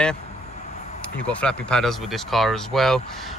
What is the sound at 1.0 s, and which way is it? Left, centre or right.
Speech, centre.